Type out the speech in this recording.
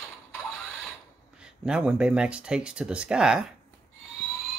Now when Baymax takes to the sky,